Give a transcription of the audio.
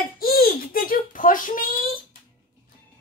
Eek, did you push me?